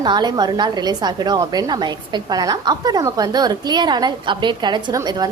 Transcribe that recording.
நாளை மறுநாள் ரிலீஸ் ஆகிடும் அப்படின்னு நம்ம எக்ஸ்பெக்ட் பண்ணலாம். அப்போ நமக்கு வந்து ஒரு கிளியரான அப்டேட் கிடைச்சிடும். இது வந்து.